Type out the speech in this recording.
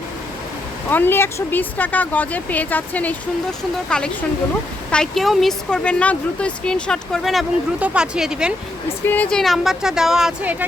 Only 120 টাকা গজে পেয়ে যাচ্ছেন এই সুন্দর সুন্দর কালেকশনগুলো। তাই কেউ মিস করবেন না, দ্রুত স্ক্রিনশট করবেন এবং দ্রুত পাঠিয়ে দিবেন। স্ক্রিনে যে নাম্বারটা দেওয়া আছে এটা।